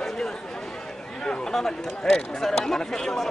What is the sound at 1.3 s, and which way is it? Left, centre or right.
Speech, centre.